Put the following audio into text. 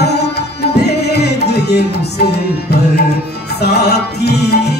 भेद ये उस पर साथी।